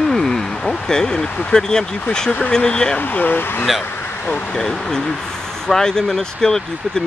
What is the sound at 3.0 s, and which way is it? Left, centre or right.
Speech, left.